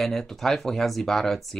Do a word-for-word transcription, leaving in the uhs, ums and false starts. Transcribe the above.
Eine total vorhersehbare Erzählung.